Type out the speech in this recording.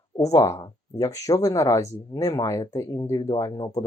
Увага! Якщо ви наразі не маєте індивідуального